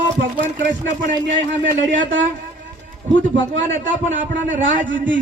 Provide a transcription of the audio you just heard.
ભગવાન કૃષ્ણ પણ અન્યાય સામે લડ્યા હતા. ખુદ ભગવાન હતા પણ આપણાને રાહ જીંદી.